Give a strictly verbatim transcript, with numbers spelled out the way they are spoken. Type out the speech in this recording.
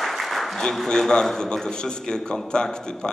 Dziękuję bardzo, bo te wszystkie kontakty.